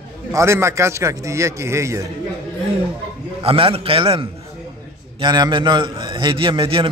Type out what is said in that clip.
Alê me keçkek dî yekî heye. Em en qelin. Yani em no hediye mediye.